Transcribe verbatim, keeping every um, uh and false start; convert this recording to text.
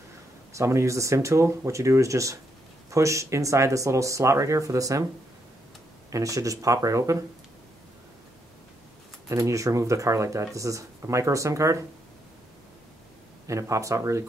So I'm gonna use the SIM tool. What you do is just push inside this little slot right here for the SIM, and it should just pop right open. And then you just remove the card like that. This is a micro SIM card, and it pops out really